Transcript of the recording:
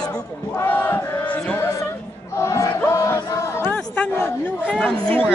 Facebook. Sinon. Ah, Stan Nourel, c'est